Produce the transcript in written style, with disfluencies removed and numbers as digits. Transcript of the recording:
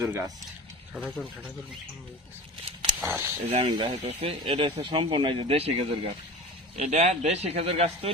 খেজুর গাছ। এই যে আমি দেখাইতেছি, এটা হচ্ছে সম্পূর্ণ এই যে দেশি খেজুর গাছ। এটা দেশি খেজুর গাছ।